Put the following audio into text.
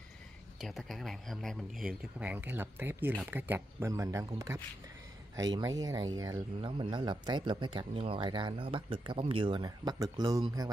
Chào tất cả các bạn, hôm nay mình giới thiệu cho các bạn cái lợp tép với lợp cá chạch bên mình đang cung cấp. Thì mấy cái này mình nói lợp tép, lợp cá chạch, nhưng mà ngoài ra nó bắt được cá bóng dừa nè, bắt được lươn ha.